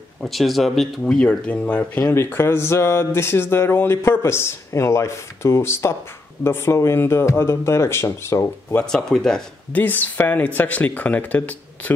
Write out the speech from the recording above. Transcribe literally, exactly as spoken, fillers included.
Which is a bit weird in my opinion, because uh, this is their only purpose in life, to stop the flow in the other direction. So what's up with that? This fan, it's actually connected to